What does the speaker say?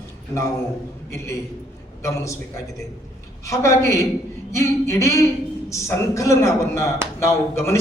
ನಾವು ಇಲ್ಲಿ ಗಮನಿಸಬೇಕಾಗಿದೆ. ಹಾಗಾಗಿ ಈ ಇಡೀ ಸಂಕಲನವನ್ನು ನಾವು ಗಮನಿಸಿ.